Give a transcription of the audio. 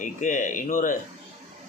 இன்னொரு.